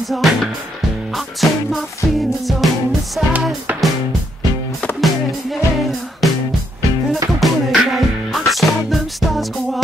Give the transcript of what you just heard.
On. I turn my feelings on the side. Yeah. Feel like I'm gonna ignite. I saw them stars go up.